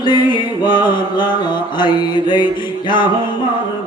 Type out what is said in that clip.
ওয়ালা আইরে আমার।